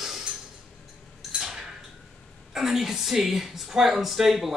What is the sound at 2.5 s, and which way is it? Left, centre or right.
A woman's voice, centre.